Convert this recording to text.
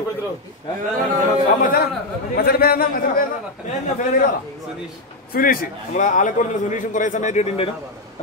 സുനീഷ്. നമ്മളെ ആലക്കോടുള്ള സുനീഷും കുറെ സമയത്ത് ഇട്ടുണ്ടായിരുന്നു.